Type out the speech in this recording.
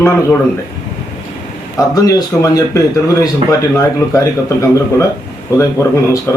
చూడండి, అర్థం చేసుకోమని చెప్పి తెలుగుదేశం పార్టీ నాయకులు, కార్యకర్తలకు అందరూ కూడా హృదయపూర్వక నమస్కారం.